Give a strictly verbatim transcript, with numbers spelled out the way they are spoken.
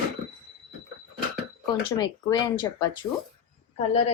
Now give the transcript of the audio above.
కొంచెం ఎక్కువే అని చెప్పచ్చు. కలర్.